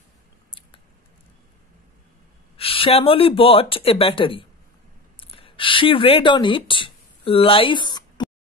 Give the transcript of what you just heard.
Shyamoli bought a battery. She read on it life.